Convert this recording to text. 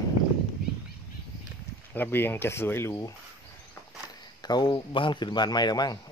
ระเบียงจะสวยหรู เขาบ่ทันขึ้นบ้านใหม่แล้วมั้ง